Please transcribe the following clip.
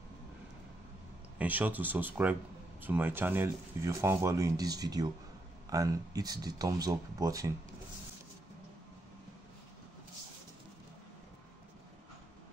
Ensure to subscribe to my channel if you found value in this video and hit the thumbs up button.